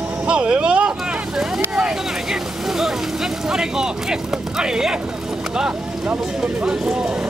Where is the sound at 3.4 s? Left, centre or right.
Centre.